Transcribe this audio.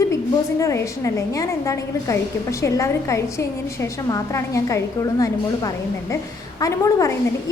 Big ബോസിന്റെ റേഷനല്ലേ, ഞാൻ എന്താണെങ്കിലും കഴിക്കും, പക്ഷേ എല്ലാവരും കഴിച്ചു കഴിഞ്ഞതിന് ശേഷം മാത്രമാണ് ഞാൻ കഴിക്കുള്ളൂ എന്ന് അനുമോൾ പറയുന്നുണ്ട്. അനുമോൾ പറയുന്നുണ്ട്.